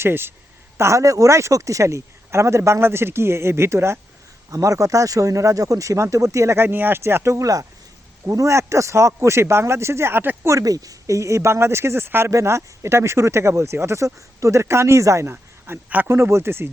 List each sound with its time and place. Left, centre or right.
0.0 s speech: right
0.8 s speech: right
4.5 s speech: right
6.7 s speech: right
10.5 s speech: right
12.3 s speech: right